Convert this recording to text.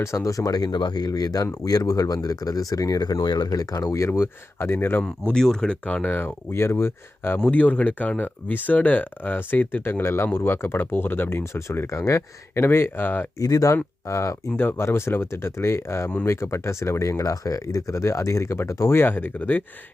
சந்தோஷம் அடைகின்ற வகையிலே தான் உயர்வுகள் வந்திருக்கிறது. சிறுநீரக நோயாளர்களுக்கான உயர்வு, அதே நேரம் முதியோர்களுக்கான உயர்வு, முதியோர்களுக்கான விசேட செயற்திட்டங்கள் எல்லாம் உருவாக்கப்பட போகிறது அப்படின்னு சொல்லியிருக்காங்க. எனவே இதுதான் இந்த வரவு செலவு திட்டத்திலே முன்வைக்கப்பட்ட சில விடயங்களாக இருக்கிறது, அதிகரிக்கப்பட்ட தொகையாக இருக்கிறது.